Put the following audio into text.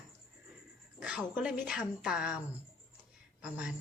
เขาก็เลยไม่ทำตาม ประมาณ